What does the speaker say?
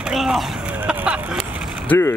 Dude.